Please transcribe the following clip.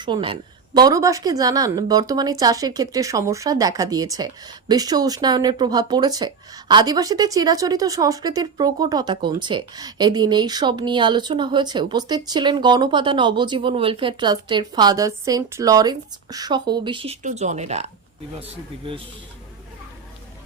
নেন। বড়বাসকে জানান, বর্তমানে চাষের ক্ষেত্রে সমস্যা দেখা দিয়েছে, বিশ্ব উষ্ণায়নের প্রভাব পড়েছে, আদিবাসীদের চিরাচরিত সংস্কৃতির প্রকটতা কমছে। এদিন এই সব নিয়ে আলোচনা হয়েছে। উপস্থিত ছিলেন গণপাদা নবজীবন ওয়েলফেয়ার ট্রাস্টের ফাদার সেন্ট লরেন্স সহ বিশিষ্ট জনেরা। আদিবাসী দিবস।